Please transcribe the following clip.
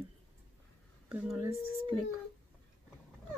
Pues no les explico.